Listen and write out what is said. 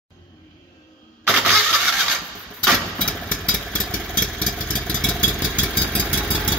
(no speech)